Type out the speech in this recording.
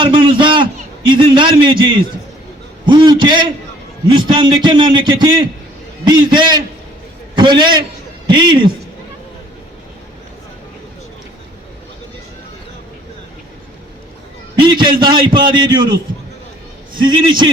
Çıkarmanıza izin vermeyeceğiz. Bu ülke müstemleke memleketi, biz de köle değiliz. Bir kez daha ifade ediyoruz. Sizin için.